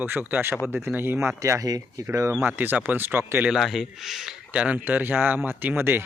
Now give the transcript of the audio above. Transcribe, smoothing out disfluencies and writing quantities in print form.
बघू शकतो अशा पद्धतीनं ही माती आहे. इकडं मातीचा आपण स्टॉक केलेला आहे. त्यानंतर ह्या मातीमध्ये.